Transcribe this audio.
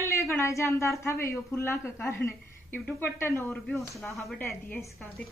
पहले घणा जानदार था वे यो फूलां के कारण, ये दुपट्टा ने और भी हौसला बढ़ा दिया इसका। देखो।